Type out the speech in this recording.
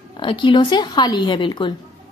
कीलों से खाली है बिल्कुल।